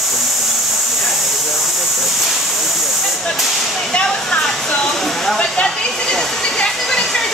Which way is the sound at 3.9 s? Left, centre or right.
Centre.